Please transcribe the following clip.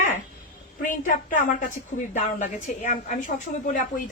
হ্যাঁ, প্রিন্ট আপটা আমার কাছে খুবই দারুণ লাগেছে। আমি সবসময় বলি আপু, এই